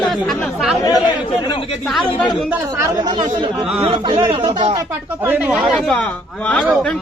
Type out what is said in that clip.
Sir ఉన్నాడు ముందర, sir ముందర అంటున్నాడు. పట్టుకోపోతే.